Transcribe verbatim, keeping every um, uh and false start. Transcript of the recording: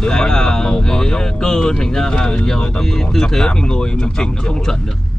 Cái là cái cơ thành ra là nhiều cái tư thế mình ngồi mình chỉnh nó không chuẩn được.